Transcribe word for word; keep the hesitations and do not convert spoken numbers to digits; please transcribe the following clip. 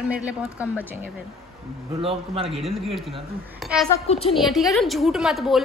मेरे लिए बहुत कम बचेंगे फिर। ब्लॉग तुम्हारा घेरे नहीं घेरती ना तू। ऐसा कुछ नहीं है, ठीक है, जो झूठ मत बोल।